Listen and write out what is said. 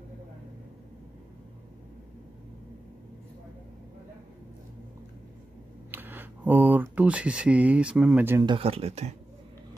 और 2 cc इसमें magenta कर लेते हैं।